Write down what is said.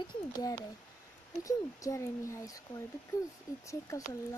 We can get it. We can get any high score because it takes us a lot.